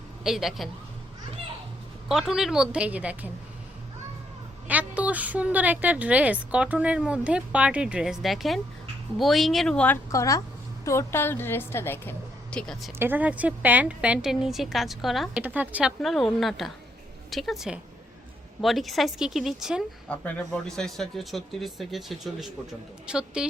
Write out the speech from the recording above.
এই যে দেখেন কটনের মধ্যে, এই যে দেখেন এত সুন্দর একটা ড্রেস, কটনের মধ্যে পার্টি ড্রেস। দেখেন বোয়িং এর ওয়ার্ক করা, টোটাল ড্রেসটা দেখেন, ঠিক আছে। এটা থাকছে প্যান্ট, প্যান্টের নিচে কাজ করা। এটা থাকছে আপনার ওড়নাটা, ঠিক আছে। বডি সাইজ কি কি দিচ্ছেন? আপনার বডি সাইজ থাকছে 36 থেকে 46 পর্যন্ত। 36।